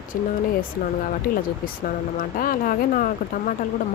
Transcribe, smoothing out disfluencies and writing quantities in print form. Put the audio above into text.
చిన్నగానే చేస్తున్నాను కాబట్టి ఇలా చూపిస్తున్నాను అన్నమాట. అలాగే నాకు టమాటాలు కూడా.